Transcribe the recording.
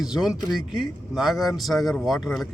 Zone 3కి Nagarjuna Sagar water.